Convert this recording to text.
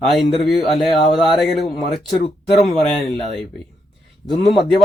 ആ ഇന്റർവ്യൂ അല്ലെ അവതാരകന് മറിച്ചൊരു ഉത്തരം പറയാനില്ലാതായി പോയി. ഇതൊന്നും.